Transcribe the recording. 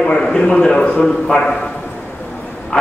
திருமந்திர அவர் சொல் பாட்டு.